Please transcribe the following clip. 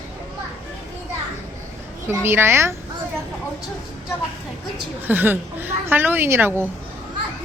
엄마, 이다. 그 미라야? 어, 약간 엄청 진짜 같아. 그치? 할로윈이라고.